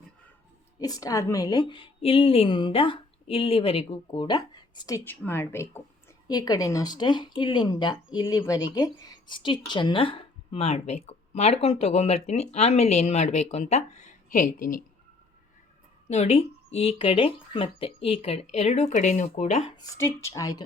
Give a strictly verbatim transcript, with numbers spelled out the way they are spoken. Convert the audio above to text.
ಇಷ್ಟಾದಮೇಲೆ ಇಲ್ಲಿಂದ ಇಲ್ಲಿವರೆಗೂ ಕೂಡ ಸ್ಟಿಚ್ ಮಾಡಬೇಕು. ಈ ಕಡೆಯೂ ಅಷ್ಟೇ, ಇಲ್ಲಿಂದ ಇಲ್ಲಿವರೆಗೆ ಸ್ಟಿಚ್ಚನ್ನು ಮಾಡಬೇಕು. ಮಾಡ್ಕೊಂಡು ತೊಗೊಂಬರ್ತೀನಿ, ಆಮೇಲೆ ಏನು ಮಾಡಬೇಕು ಅಂತ ಹೇಳ್ತೀನಿ. ನೋಡಿ, ಈ ಕಡೆ ಮತ್ತು ಈ ಕಡೆ ಎರಡೂ ಕಡೆಯೂ ಕೂಡ ಸ್ಟಿಚ್ ಆಯಿತು.